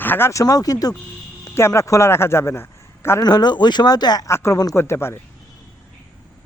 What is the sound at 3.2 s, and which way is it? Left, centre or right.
Speech, left.